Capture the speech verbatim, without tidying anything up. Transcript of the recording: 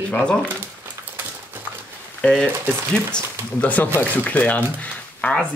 War so? Äh, es gibt, um das nochmal zu klären, Asien.